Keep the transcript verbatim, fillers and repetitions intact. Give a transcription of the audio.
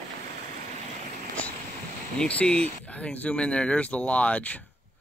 And you can see, I think zoom in there, there's the lodge.